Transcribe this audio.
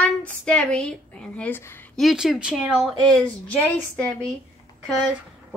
Stebbe, and his YouTube channel is J Stebbe, because